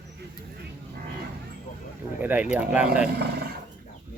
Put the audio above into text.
จูงไปได้เลี้ยงล่ามได้